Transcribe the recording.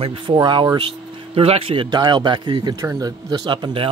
Maybe 4 hours. There's actually a dial back here. You can turn this up and down.